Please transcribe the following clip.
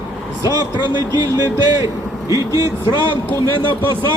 Завтра недільний день. Ідіть зранку не на базар.